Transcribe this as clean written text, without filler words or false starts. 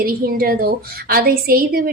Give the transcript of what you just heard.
தெரிகின்றதோ அதை செய்து.